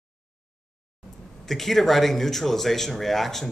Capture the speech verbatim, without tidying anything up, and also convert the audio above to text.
The key to writing neutralization reaction